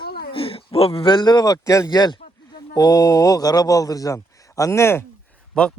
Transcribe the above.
Bak biberlere bak, gel gel. Oo, kara baldırcan. Anne bak.